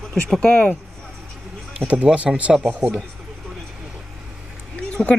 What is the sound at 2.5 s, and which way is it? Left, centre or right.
Speech, centre.